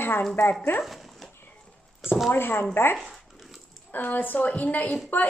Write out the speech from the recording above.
Handbag, small handbag. So இப்போ.